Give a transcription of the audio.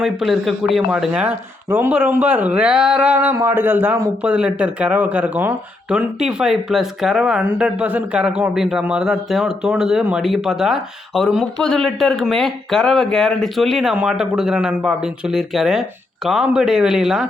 அமைப்பில் இருக்கக்கூடிய மாடுங்க. ரொம்ப ரொம்ப ரேரான மாடுகள் தான். 30 லிட்டர் கறவை கறக்கும். 25+ கறவை 100% கறக்கும் அப்படின்ற மாதிரி தான் தோணுது. மடியை பார்த்தா அவர் 30 லிட்டருக்குமே கறவை கேரண்டி சொல்லி நான் மாட்டை கொடுக்குறேன் நண்பா அப்படின்னு சொல்லியிருக்காரு. காம்பு இடைவெளியெல்லாம்.